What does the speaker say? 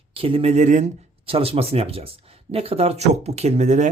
Kelimelerin çalışmasını yapacağız. Ne kadar çok bu kelimelere